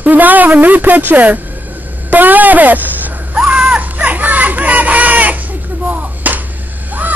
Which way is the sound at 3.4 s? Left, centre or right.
Centre.